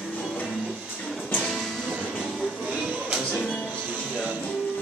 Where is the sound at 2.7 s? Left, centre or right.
Right.